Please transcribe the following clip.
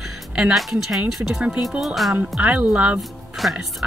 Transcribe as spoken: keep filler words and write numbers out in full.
And that can change for different people. Um, I love pressed.